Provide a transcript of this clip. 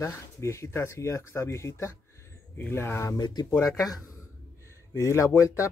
Viejita, así ya está viejita, y la metí por acá. Le di la vuelta.